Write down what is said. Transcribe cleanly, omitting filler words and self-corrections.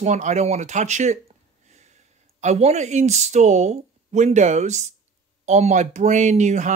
One, I don't want to touch it. I want to install Windows on my brand new hard.